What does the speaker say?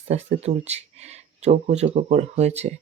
আস্তে আস্তে তুলছি, চৌকো চৌকো করে হয়েছে।